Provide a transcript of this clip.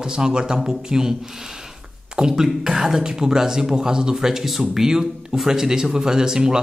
Agora tá um pouquinho complicada aqui pro Brasil por causa do frete que subiu. O frete desse eu fui fazer a simulação.